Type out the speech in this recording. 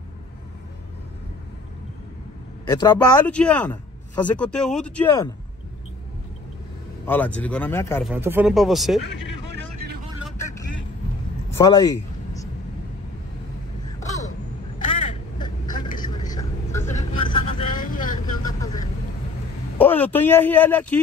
É trabalho, Diana. Fazer conteúdo, Diana. Olha lá, desligou na minha cara. Eu tô falando pra você. Não desligou não, desligou não, tá aqui. Fala aí. Oh, é. Deixa eu deixar. Você vai começar a fazer RL que não tá fazendo. Oi, eu tô em RL aqui.